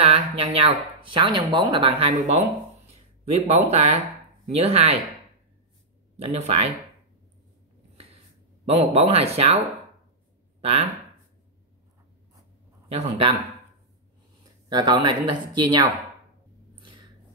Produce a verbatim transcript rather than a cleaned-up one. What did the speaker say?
Ta nhân nhau, sáu nhân bốn là bằng hai mươi bốn. Viết bốn ta nhớ hai, đánh dấu phải. bốn một bốn hai sáu tám dấu phần trăm. Rồi còn này chúng ta sẽ chia nhau.